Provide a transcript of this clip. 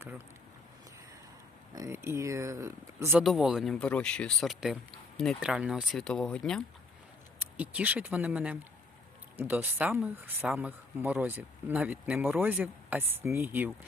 Кажу. І з задоволенням вирощую сорти нейтрального світового дня. І тішать вони мене до самих-самих морозів. Навіть не морозів, а снігів.